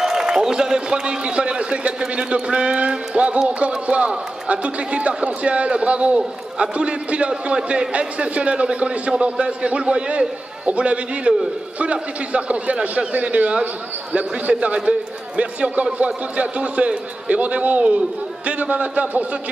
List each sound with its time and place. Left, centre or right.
0.0 s a man's voice: centre; by 19.2 s right